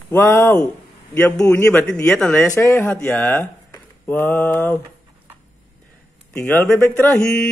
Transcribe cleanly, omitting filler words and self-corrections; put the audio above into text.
Wow, dia bunyi berarti dia tandanya sehat ya. Wow. Tinggal bebek terakhir.